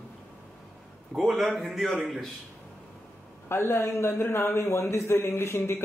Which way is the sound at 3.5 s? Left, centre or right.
Left.